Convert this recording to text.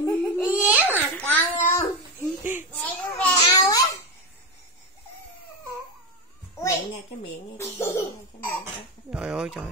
Nhéo mặt con luôn. Đau quá. Miệng nghe cái miệng, nghe cái miệng, nghe cái miệng. Trời ơi trời.